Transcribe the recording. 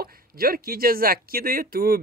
de orquídeas aqui do YouTube.